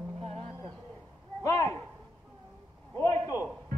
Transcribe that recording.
Caraca. Vai! 8.